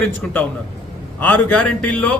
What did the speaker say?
ఉన్నారు. 6 గ్యారంటీల్లో.